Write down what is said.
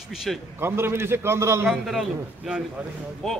Bir şey. Kandırabilirsek kandıralım. Kandıralım. Yani o.